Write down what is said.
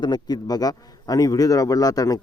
नक्कीच बघा आणि व्हिडिओ जर आवडला तर नक्की.